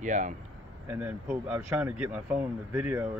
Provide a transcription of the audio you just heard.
Yeah. And then I was trying to get my phone the video.